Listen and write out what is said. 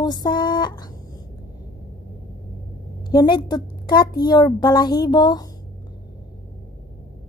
Pusa. You need to cut your balahibo.